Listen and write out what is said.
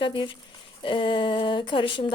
Bir karışım.